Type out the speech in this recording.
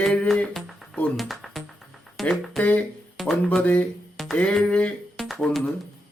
71 8971.